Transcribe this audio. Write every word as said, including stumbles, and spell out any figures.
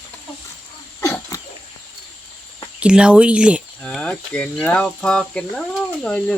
กินเหล้าอีแหละ เออกินแล้วพอกินแล้วหน่อยหนึ่ง.